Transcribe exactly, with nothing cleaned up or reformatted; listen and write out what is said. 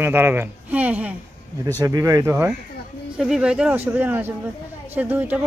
দাঁড়াবেন? হ্যাঁ হ্যাঁ। যদি সে বিবাহিত হয়? সে বিবাহিতের অসুবিধা নয়, সে দুইটা।